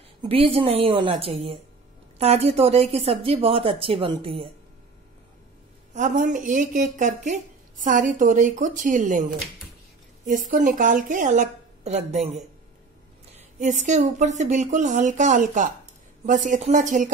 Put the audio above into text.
बीज नहीं होना चाहिए। ताजी तोरई की सब्जी बहुत अच्छी बनती है। अब हम एक एक करके सारी तोरई को छील लेंगे। इसको निकाल के अलग रख देंगे। इसके ऊपर से बिल्कुल हल्का हल्का बस इतना छिलका।